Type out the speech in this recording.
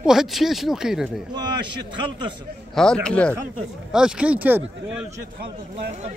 وهاد الشيء شنو كاين هنايا؟ واش تخلطس؟ ها الكلام. اش كاين ثاني؟ كلشي تخلطس الله يلطف.